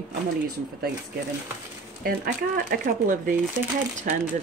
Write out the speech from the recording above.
I'm going to use them for Thanksgiving. And I got a couple of these. They had tons of